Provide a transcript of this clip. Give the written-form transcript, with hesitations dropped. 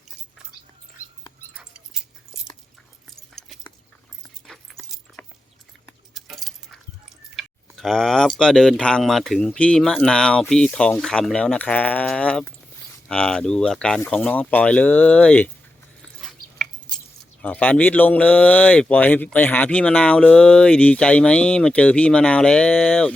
ครับก็เดินทางมาถึงพี่มะนาวพี่ทองคำแล้วนะครับ ดูอาการของน้องปอยเลย ฟานวิทย์ลงเลย ปล่อยให้ไปหาพี่มะนาวเลย ดีใจไหมมาเจอพี่มะนาวแล้ว